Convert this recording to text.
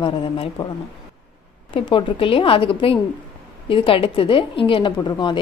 வர்றது மாதிரி போடணும். இப்போ போட்டிருக்கு இல்லையா? அதுக்கப்புறம் இதுக்கு அடுத்தது இங்கே என்ன போட்டிருக்கோம், அதே.